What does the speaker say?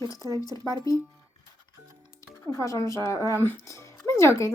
Oto telewizor Barbie. Uważam, że będzie okej.